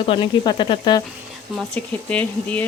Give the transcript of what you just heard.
অনেকেই পাতা টাতা মাছে খেতে দিয়ে।